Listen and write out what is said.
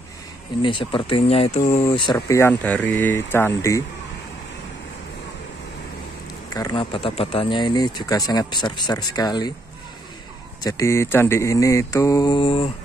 Ini sepertinya itu serpian dari candi, karena bata-batanya ini juga sangat besar-besar sekali. Jadi candi ini itu